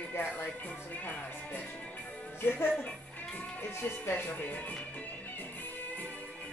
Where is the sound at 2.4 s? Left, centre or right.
Left.